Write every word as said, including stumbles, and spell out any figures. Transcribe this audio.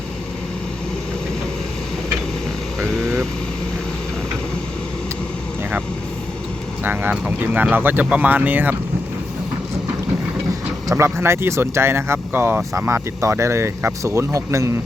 ปึ๊บ นี่ครับ หน้างานของทีมงานเราก็จะประมาณนี้ครับ สำหรับท่านใดที่สนใจนะครับ ก็สามารถติดต่อได้เลยครับ ศูนย์ หก หนึ่ง